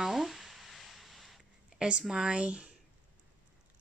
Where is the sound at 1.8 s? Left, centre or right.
Right.